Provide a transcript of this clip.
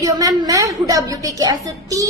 video में मैं Hooda beauty के ऐसे 3